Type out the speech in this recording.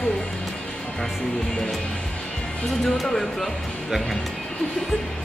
Makasih, Bunda. Bisa jual tahu ya, bro? Jangan.